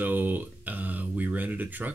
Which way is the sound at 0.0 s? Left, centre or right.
Right.